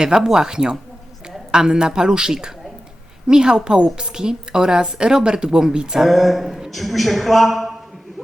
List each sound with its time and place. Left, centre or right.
0.0 s a woman's voice: centre
6.1 s a man's voice: centre